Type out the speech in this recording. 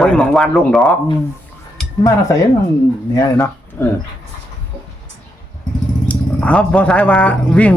ย หม่องหว่านลงดอก มาทางใส่มันเนี่ยเนาะ เออ เอา พอสายว่าวิ่ง